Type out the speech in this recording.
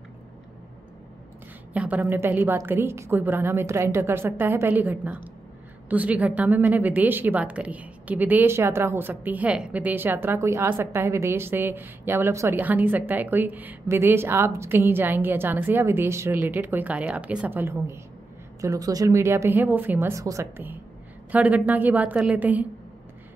यहाँ पर हमने पहली बात करी कि कोई पुराना मित्र एंटर कर सकता है, पहली घटना। दूसरी घटना में मैंने विदेश की बात करी है कि विदेश यात्रा हो सकती है, विदेश यात्रा कोई आ सकता है विदेश से, या मतलब सॉरी आ नहीं सकता है कोई विदेश, आप कहीं जाएंगे अचानक से, या विदेश रिलेटेड कोई कार्य आपके सफल होंगे। जो लोग सोशल मीडिया पे हैं वो फेमस हो सकते हैं। थर्ड घटना की बात कर लेते हैं।